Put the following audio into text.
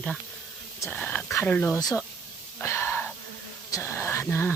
자, 칼을 넣어서, 자, 하나.